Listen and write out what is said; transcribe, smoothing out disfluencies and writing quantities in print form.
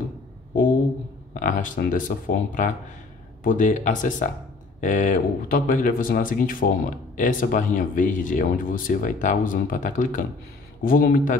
Ou arrastando dessa forma para poder acessar. O TalkBack vai funcionar da seguinte forma: essa barrinha verde é onde você vai estar usando para estar clicando. O volume está